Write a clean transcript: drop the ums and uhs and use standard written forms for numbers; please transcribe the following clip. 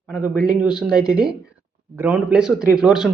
మనకు బిల్డింగ్ చూస్తుంది అయితే ఇది ground plus 3 floors.